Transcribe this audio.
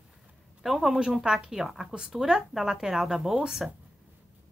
Então, vamos juntar aqui, ó, a costura da lateral da bolsa.